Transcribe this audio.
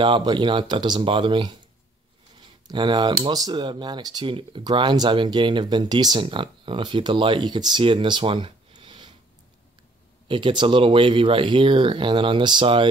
Out, but you know, that doesn't bother me. And most of the Manix 2 grinds I've been getting have been decent. I don't know if you get the light, you could see it in this one. It gets a little wavy right here, and then on this side,